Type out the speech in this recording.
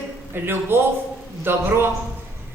Любов, добро.